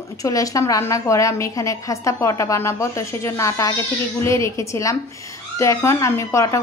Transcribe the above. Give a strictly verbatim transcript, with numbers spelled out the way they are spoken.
চলে আসলাম রান্নাঘরে। আমি এখানে খাস্তা পরোটা বানাবো, তো সেজন্য আটা আগে থেকে গুলিয়ে রেখেছিলাম। তো এখন আমি পরোটা।